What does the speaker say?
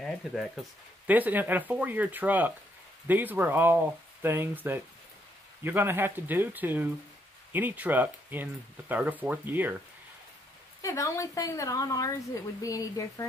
Add to that, because this, at a 4-year truck, these were all things that you're going to have to do to any truck in the third or fourth year. Yeah, the only thing that on ours it would be any different.